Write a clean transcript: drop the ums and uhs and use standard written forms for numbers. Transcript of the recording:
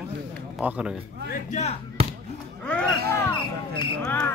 Oxirgi.